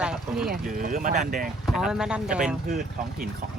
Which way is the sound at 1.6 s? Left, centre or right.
Centre.